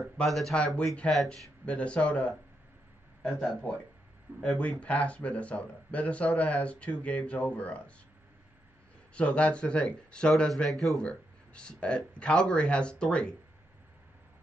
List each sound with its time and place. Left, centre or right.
0.2 s speech: centre
1.0 s speech: centre
9.1 s speech: centre